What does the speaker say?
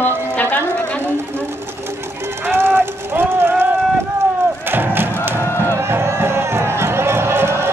中野。